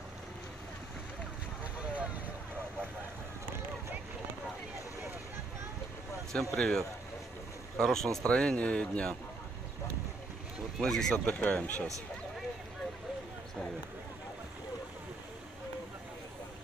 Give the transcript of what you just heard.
Всем привет. Хорошего настроения и дня. Вот мы здесь отдыхаем сейчас. Смотри.